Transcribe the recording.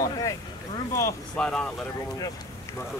Maroon ball. Slide on it, let everyone.